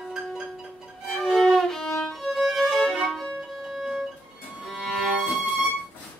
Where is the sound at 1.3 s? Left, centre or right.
Centre.